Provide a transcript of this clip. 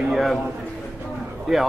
Yeah,